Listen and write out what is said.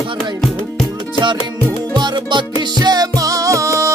হারাই মুকুল ছাড়ি মুয়ার বাকি সে।